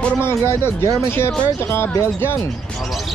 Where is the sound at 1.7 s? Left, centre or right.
Left.